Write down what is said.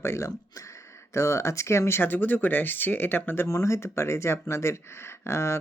পাইলাম। তো আজকে আমি সাজুগুজু করে আসছি। এটা আপনাদের মনে হইতে পারে যে আপনাদের